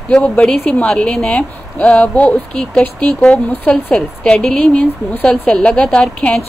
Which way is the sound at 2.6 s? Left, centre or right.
Centre.